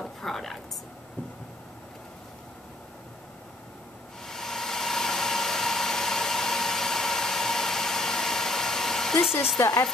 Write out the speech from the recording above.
Products. This is the